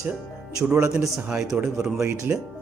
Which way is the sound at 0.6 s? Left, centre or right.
Right.